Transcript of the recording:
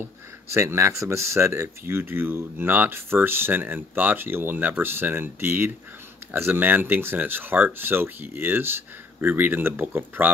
St. Maximus said, if you do not first sin in thought, you will never sin in deed. As a man thinks in his heart, so he is. We read in the book of Proverbs.